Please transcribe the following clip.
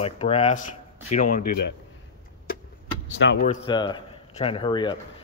Like brass. You don't want to do that. It's not worth trying to hurry up.